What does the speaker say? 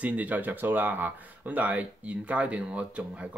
先至再着數啦嚇。咁但係現階段我仲係覺。